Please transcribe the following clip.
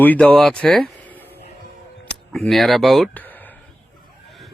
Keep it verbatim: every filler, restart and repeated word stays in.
দুই দেওয়া আছে, নিয়ার অ্যাবাউট।